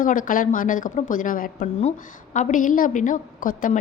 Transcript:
மிளகாவோட colour மாறினதுக்கப்புறம் புதினாவை add பண்ணணும். அப்படி இல்லை அப்படின்னா கொத்தமல்லி.